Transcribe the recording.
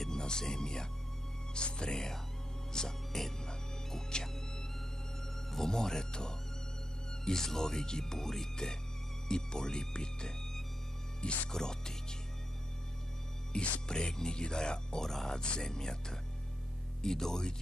Една земја, стреа за една куќа. Во морето излови ги бурите и полипите, искроти ги. Испрегни ги да ја ораат земјата и дојди.